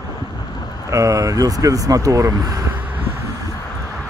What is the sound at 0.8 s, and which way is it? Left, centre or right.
Speech, right.